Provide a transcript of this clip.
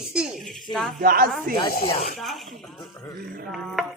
தாசி. தாசியா?